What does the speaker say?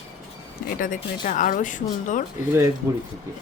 এটা দেখুন, এটা আরও সুন্দর। এগুলো এক ভরি থেকে।